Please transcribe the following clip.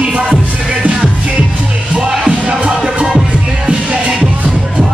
Can't quit, what? Now pop the cork.